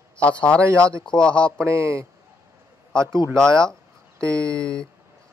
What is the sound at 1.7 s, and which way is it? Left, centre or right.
Speech, right.